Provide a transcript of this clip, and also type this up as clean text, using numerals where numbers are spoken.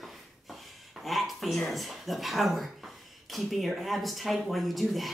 That feels the power. Keeping your abs tight while you do that.